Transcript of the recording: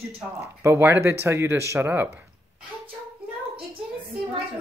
To talk. But why did they tell you to shut up? I don't know. It didn't seem like.